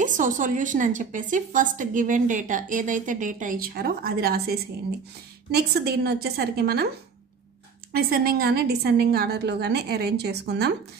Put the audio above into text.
So solution అని చెప్పేసి first given data ఏదైతే డేటా ఇచ్చారో అది రాసేసేయండి. నెక్స్ట్ దీన్ని వచ్చేసరికి మనం అసెండింగ్ కానీ డిసెండింగ్ ఆర్డర్లో కానీ అరేంజ్ చేసుకుందాం.